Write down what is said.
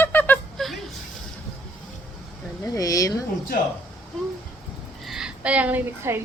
എന്നാ ചെയ്യുന്നു? അപ്പൊ ഞങ്ങളിനി.